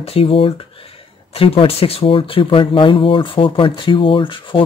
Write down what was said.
3 volt, 3.6 volt, 3.9 volt, 4.3 volt, 4.